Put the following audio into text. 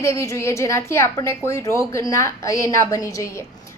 દેવી જોઈએ, જેનાથી આપણને કોઈ રોગના એ ના બની જઈએ.